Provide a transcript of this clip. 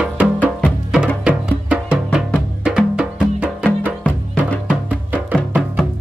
(no speech)